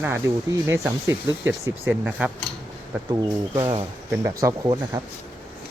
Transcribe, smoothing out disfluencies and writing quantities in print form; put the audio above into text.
นาดอยู่ที่1.30 เมตรลึก 70 เซนนะครับ ประตูก็เป็นแบบ soft close นะครับ